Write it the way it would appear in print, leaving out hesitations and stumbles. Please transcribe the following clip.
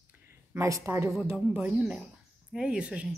Mais tarde eu vou dar um banho nela. É isso, gente.